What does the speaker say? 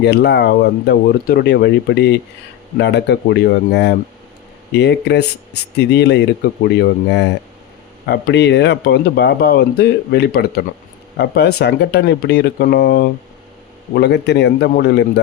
எல்லாம் அந்த ஒருத்தருடைய வழிப்படி நடக்கக்கூடியவங்க, ஏக்ரஸ் ஸ்திதியில் இருக்கக்கூடியவங்க. அப்படி அப்போ வந்து பாபா வந்து வெளிப்படுத்தணும். அப்போ சங்கட்டன் எப்படி இருக்கணும்? உலகத்தின் எந்த மூலையில் இருந்தாலும்.